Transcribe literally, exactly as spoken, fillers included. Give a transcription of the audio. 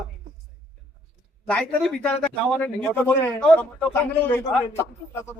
काहीतरी विचारायचा गावाला. चांगलं.